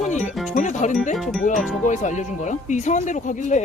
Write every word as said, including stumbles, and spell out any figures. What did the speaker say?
아니, 전혀 다른데? 저 뭐야, 저거에서 알려준 거랑? 이상한 데로 가길래.